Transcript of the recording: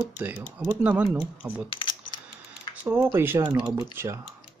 Abot eh. Abot naman, no? Abot. So, okay siya, no? Abot siya.